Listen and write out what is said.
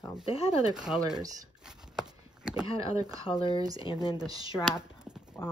They had other colors. They had other colors, and then the strap.